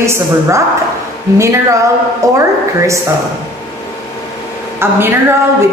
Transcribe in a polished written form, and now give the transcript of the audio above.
Of a rock, mineral, or crystal. A mineral with